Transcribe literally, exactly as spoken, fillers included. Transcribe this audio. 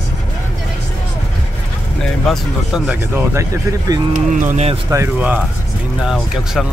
ね、バスに乗ったんだけど、大体フィリピンのねスタイルはみんなお客さん。